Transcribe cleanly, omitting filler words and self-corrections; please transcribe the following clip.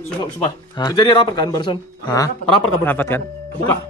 Sumpah. Hah? Jadi rapat kan barusan? Hah? Rapat kan? Rapat kan? Buka.